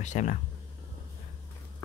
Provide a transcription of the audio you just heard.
Xem nào.